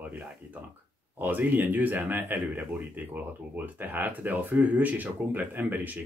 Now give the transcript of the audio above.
Világítanak. Az Alien győzelme előre borítékolható volt tehát, de a főhős és a komplett emberiség.